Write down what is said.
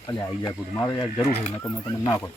અલે આવી જાય બધું, મારે યાર જરૂર છે, નકર મેં તમને ના પડે.